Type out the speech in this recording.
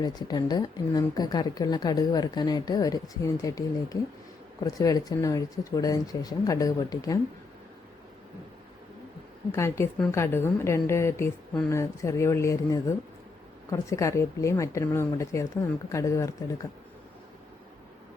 വെച്ചിട്ടുണ്ട്. ഇനി നമുക്ക് കറിക്കുള്ള കടുക് വറുക്കാനായിട്ട് ഒരു ചീനച്ചട്ടിയിലേക്ക് കുറച്ച് വെളിച്ചെണ്ണ ഒഴിച്ച് ചൂടായതിന് ശേഷം കടുക് പൊട്ടിക്കാം. 1/4 ടീസ്പൂൺ കടുകും 2 ടീസ്പൂൺ ചെറിയ ഉള്ളി അരിഞ്ഞതും കുറച്ച് കറിവേപ്പിലയും വറ്റൽമുളകും കൂടെ ചേർത്ത് നമുക്ക് കടുക് വറുത്തെടുക്കാം.